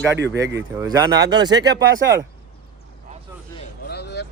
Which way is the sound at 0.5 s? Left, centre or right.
Centre.